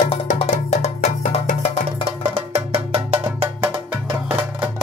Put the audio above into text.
(no speech)